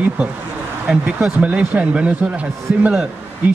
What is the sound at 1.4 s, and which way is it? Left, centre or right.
A man's voice, right.